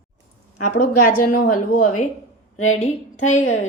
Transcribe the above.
આપણો ગાજરનો હલવો હવે રેડી થઈ ગયો.